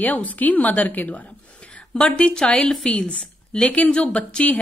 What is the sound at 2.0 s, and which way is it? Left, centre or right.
Speech, centre.